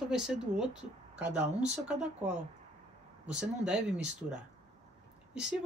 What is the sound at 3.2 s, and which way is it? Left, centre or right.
Speech, centre.